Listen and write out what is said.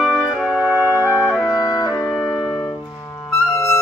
(no speech)